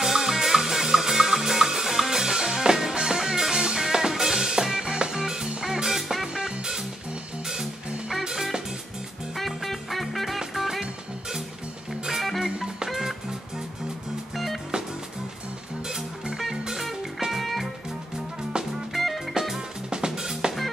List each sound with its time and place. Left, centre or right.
0.0 s music: centre
6.2 s music: right
8.2 s music: centre
9.4 s music: centre
12.2 s music: centre
12.4 s music: right
14.3 s music: centre
17.3 s music: centre
18.9 s music: centre
19.5 s music: right